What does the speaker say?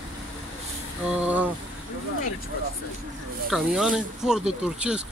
Camioane, Fordul turcesc.